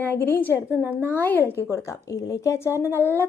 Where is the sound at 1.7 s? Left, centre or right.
Left.